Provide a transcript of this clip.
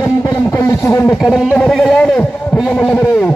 കൊള്ളിച്ചുകൊണ്ട് കടന്നു വരികയാണ്. പ്രിയമുള്ളവരെ.